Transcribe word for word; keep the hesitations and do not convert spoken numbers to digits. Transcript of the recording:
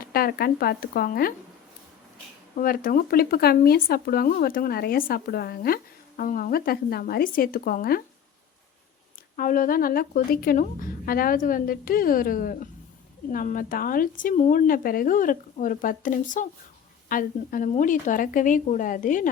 கரெக்டாக இருக்கான்னு பார்த்துக்கோங்க. ஒவ்வொருத்தவங்க புளிப்பு கம்மியாக சாப்பிடுவாங்க, ஒவ்வொருத்தவங்க நிறையா சாப்பிடுவாங்க. அவங்கவுங்க தகுந்த மாதிரி சேர்த்துக்கோங்க. அவ்வளோதான். நல்லா கொதிக்கணும். அதாவது வந்துட்டு ஒரு நம்ம தாளித்து மூடின பிறகு ஒரு ஒரு பத்து நிமிஷம் அது அந்த மூடியை திறக்கவே கூடாது.